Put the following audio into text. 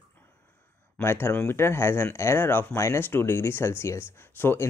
My thermometer has an error of -2 degrees Celsius. So in